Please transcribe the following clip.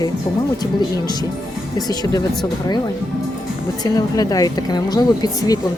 По-моєму, ті були інші. 1900 гривень. Бо ці не виглядають такими. Можливо, під світлом.